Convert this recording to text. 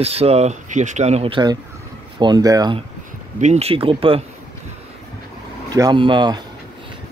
Das Vier-Sterne-Hotel von der Vinci-Gruppe. Die haben